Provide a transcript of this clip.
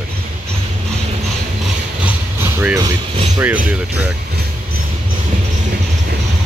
Three will do the trick.